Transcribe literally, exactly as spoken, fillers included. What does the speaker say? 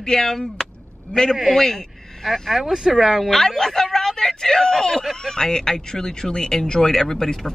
Damn made a point. I, I was around when I was around there too. I, I truly, truly enjoyed everybody's performance.